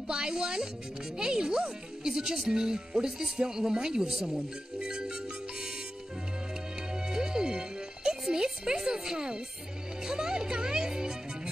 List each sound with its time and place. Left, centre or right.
0.1 s speech: centre
4.7 s music: centre
6.9 s music: centre